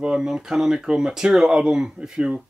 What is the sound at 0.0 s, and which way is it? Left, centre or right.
Speech, centre.